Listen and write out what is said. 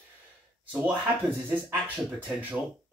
So what happens is this action potential